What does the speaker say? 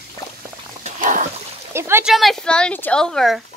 If I drop my phone, it's over.